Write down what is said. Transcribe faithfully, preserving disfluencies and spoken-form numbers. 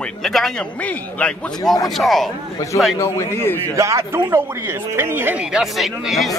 Nigga, I am me. Like, what's wrong with y'all? like, But you don't know what he is. I do know what he is. Penny Henny. That's it. He's